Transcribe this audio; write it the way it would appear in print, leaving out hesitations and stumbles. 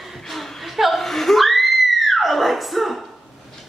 Help. Alexa.